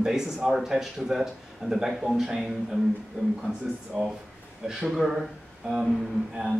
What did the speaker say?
Bases are attached to that, and the backbone chain consists of a sugar and